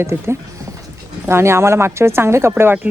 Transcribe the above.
तिथे. आणि आम्हाला मागच्या वेळेस चांगले कपडे वाटले.